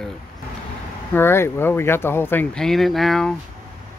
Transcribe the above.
Alright, well, we got the whole thing painted now.